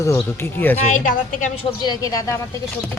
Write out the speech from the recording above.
তো কি কি আছে? হ্যাঁ, এই দাদার থেকে আমি সবজি রাখি, দাদা আমার থেকে সবজি।